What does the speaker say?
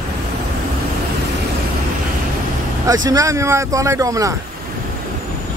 အရှင်မြတ်မြန်မာသွားလိုက်တော့မလား။